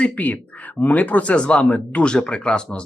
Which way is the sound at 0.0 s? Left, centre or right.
Left.